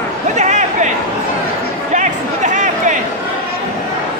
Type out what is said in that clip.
Put the half in. Jackson, put the half in.